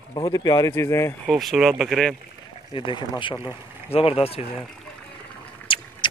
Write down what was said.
बहुत ही प्यारी चीज़ें हैं, खूबसूरत बकरे। ये देखें माशाअल्लाह ज़बरदस्त चीज़ें हैं।